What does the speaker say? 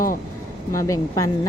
มาแบ่งปัน